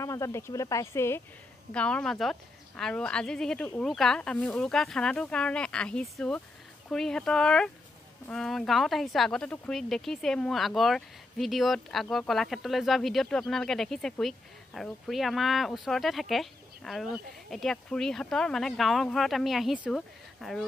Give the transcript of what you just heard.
মাজত দেখিবলৈ পাইছেই গাঁৱৰ মাজত। আৰু আজি যিহেতু উৰুকা, আমি উৰুকা খানাটোৰ কাৰণে আহিছোঁ, খুৰীহঁতৰ গাঁৱত আহিছোঁ। আগতেতো খুৰীক দেখিছে, মোৰ আগৰ ভিডিঅ'ত, আগৰ কলাক্ষেত্ৰলৈ যোৱা ভিডিঅ'তটো আপোনালোকে দেখিছে খুৰীক। আৰু খুৰী আমাৰ ওচৰতে থাকে। আৰু এতিয়া খুৰীহঁতৰ মানে গাঁৱৰ ঘৰত আমি আহিছোঁ। আৰু।